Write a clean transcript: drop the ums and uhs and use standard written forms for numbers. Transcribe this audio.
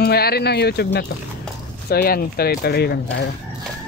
May-ari ng YouTube na to. So ayan, tuloy-tuloy lang tayo.